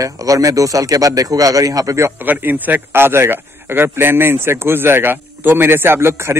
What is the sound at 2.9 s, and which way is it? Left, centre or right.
A man's voice, right.